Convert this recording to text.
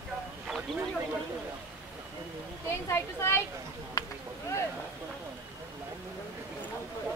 Change side to side.